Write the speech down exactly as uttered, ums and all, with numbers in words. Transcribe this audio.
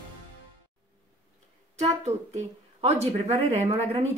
Ciao a tutti! Oggi prepareremo la granita.